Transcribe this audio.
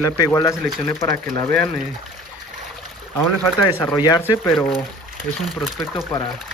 Tilapia igual la seleccioné para que la vean. Aún le falta desarrollarse, pero es un prospecto para